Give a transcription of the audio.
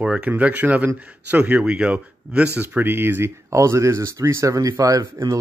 For a convection oven. So here we go. This is pretty easy. All it is is 375 in the